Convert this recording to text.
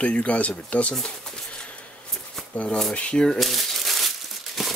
Update you guys if it doesn't. But here is